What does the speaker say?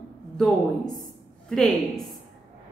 2, 3.